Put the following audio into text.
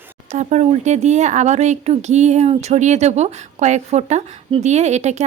তারপর উল্টে দিয়ে আবারও একটু ঘি ছড়িয়ে দেবো কয়েক ফোঁটা দিয়ে এটাকে।